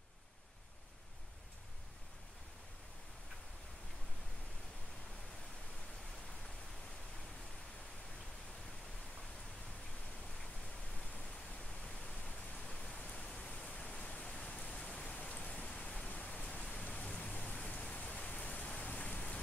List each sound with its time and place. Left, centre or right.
11.8 s pink noise: centre
13.0 s rain: left
13.5 s pink noise: left
14.2 s rain: centre
14.5 s rain: left
15.1 s pink noise: left
16.8 s rain: left